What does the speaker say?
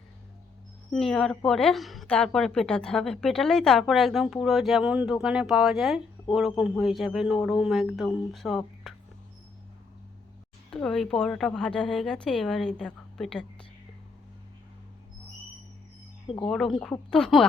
নেওয়ার পরে তারপরে পেটাতে হবে। পেটালেই তারপরে একদম পুরো যেমন দোকানে পাওয়া যায় ওরকম হয়ে যাবে, নরম একদম সফট। তো ওই পরোটা ভাজা হয়ে গেছে, এবার এই দেখো পেটাচ্ছি। গরম খুব তো।